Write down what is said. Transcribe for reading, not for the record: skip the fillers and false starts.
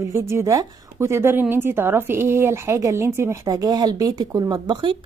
الفيديو ده، وتقدري ان انتي تعرفي إيه هي الحاجة اللي انتي محتاجاها لبيتك ولمطبخك.